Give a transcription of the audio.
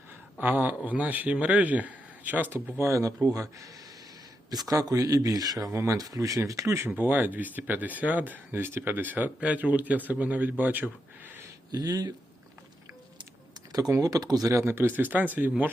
А в нашій мережі часто буває, напруга підскакує і більше. В момент включень-відключень буває 250, 255 вольт, я в себе навіть бачив. І в такому випадку зарядний пристрій станції може